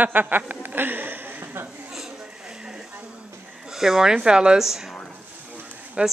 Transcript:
Good morning, fellas. Let's